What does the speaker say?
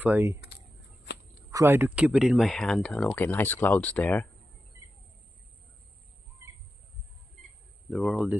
If I try to keep it in my hand, and okay, nice clouds there. The world is